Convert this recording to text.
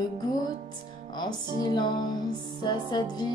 Goûte en silence à cette vie.